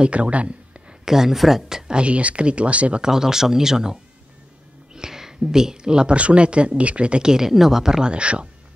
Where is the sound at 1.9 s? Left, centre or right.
Right.